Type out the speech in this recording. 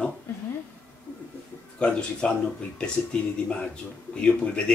Quando si fanno quei pezzettini di maggio, che io poi vedevo.